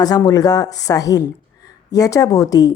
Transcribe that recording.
माझा मुलगा साहिल याच्याभोवती.